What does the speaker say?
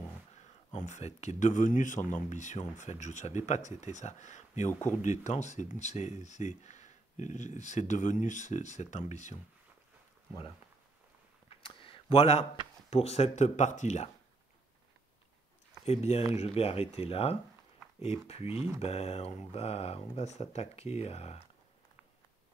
en fait, qui est devenue son ambition, en fait. Je ne savais pas que c'était ça. Mais au cours du temps, c'est devenu cette ambition. Voilà. Voilà pour cette partie-là. Eh bien, je vais arrêter là. Et puis, ben, on va s'attaquer à,